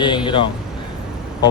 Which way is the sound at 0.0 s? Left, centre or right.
Centre.